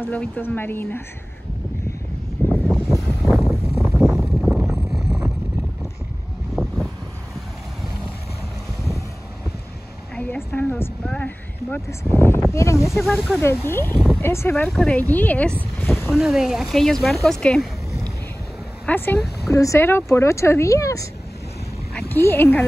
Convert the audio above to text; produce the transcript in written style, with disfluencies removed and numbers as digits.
Lobitos marinos. Allá están los botes. Miren, ese barco de allí es uno de aquellos barcos que hacen crucero por 8 días aquí en